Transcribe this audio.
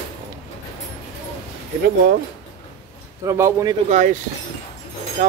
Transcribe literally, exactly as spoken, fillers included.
Ito po, trabaho po nito guys.